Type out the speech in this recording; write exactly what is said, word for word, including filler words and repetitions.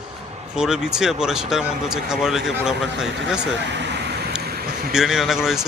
ফ্লোরে বিছিয়ে পরে সেটার মধ্যে হচ্ছে খাবার রেখে পরে আমরা খাই, ঠিক আছে? বিরিয়ানি রান্না করা হয়েছে।